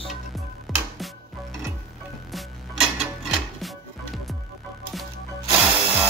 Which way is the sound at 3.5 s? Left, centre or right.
Centre.